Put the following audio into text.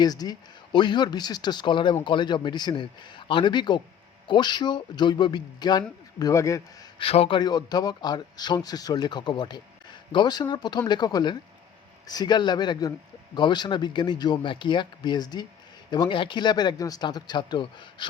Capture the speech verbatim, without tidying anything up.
PhD, ওহিওর বিশিষ্ট scholar এবং college of মেডিসিনের আণবিক ও কোষীয় জৈববিজ্ঞান বিভাগের সহকারী অধ্যাপক আর সংশ্লিষ্ট লেখকও বটে। গবেষণার প্রথম লেখক হলেন সিগার ল্যাবের একজন গবেষণা বিজ্ঞানী জো ম্যাকিয়াক, পিএইচডি, এবং একই ল্যাবের একজন স্নাতক ছাত্র।